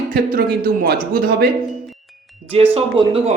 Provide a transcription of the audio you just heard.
ক্ষেত্র কিন্তু মজবুত হবে। যেসব বন্ধুগণ।